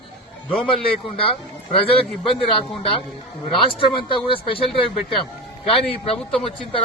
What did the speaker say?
దోమలు లేకుండా, ప్రజలకు ఇబ్బంది రాకుండా రాష్ట్రమంతా కూడా స్పెషల్ డ్రైవ్ పెట్టాం. కానీ ఈ ప్రభుత్వం వచ్చిన తర్వాత.